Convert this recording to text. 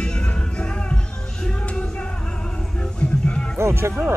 Oh, check her.